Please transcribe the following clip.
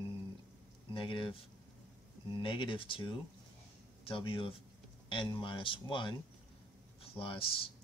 Negative negative 2 w of n minus 1 plus.